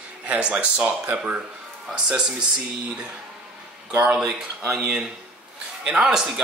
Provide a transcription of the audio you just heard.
It has like salt, pepper, sesame seed, garlic, onion. And honestly,